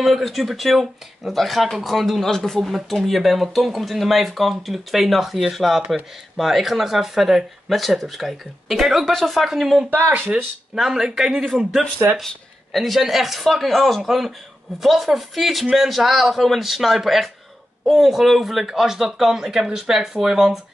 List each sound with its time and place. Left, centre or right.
0.0 s speech: centre
9.8 s speech: right
10.8 s speech: centre